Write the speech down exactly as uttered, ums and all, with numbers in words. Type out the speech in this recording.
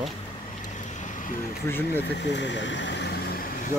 Fuji'nin eteklerine geldik. Güzel.